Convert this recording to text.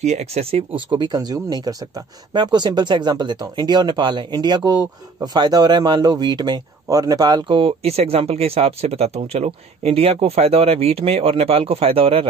की एक्सेसिव, उसको भी कंज्यूम नहीं कर सकता। मैं आपको सिंपल सा एग्जांपल देता हूँ। इंडिया और नेपाल है, इंडिया को फायदा हो रहा है मान लो वीट में, और नेपाल को, इस एग्जाम्पल के हिसाब से बताता हूँ, चलो इंडिया को फायदा हो रहा है वीट में और नेपाल को फायदा हो रहा है।